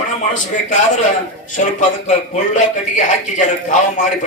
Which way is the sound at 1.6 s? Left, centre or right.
Left.